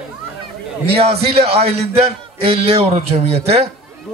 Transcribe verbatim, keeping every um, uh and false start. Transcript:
Niyazi ile Aylin'den elli euro cemiyete.